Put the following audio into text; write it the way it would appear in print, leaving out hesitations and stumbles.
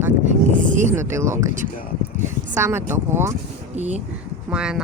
Так, зігнутий локоть. Саме того і має.